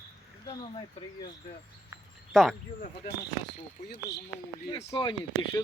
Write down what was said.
Людина найприїзде. Так. Поділи годину часу, поїде знову у ліс. Коні, ти що.